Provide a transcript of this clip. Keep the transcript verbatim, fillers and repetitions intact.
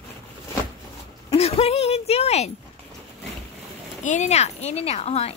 What are you doing? In and out, in and out, huh?